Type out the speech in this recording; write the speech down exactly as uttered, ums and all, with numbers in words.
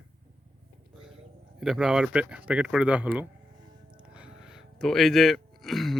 এটা আবার প্যাকেট করে দেওয়া হলো। তো এই যে।